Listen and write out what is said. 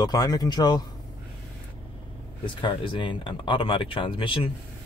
Climate control. This car is in an automatic transmission.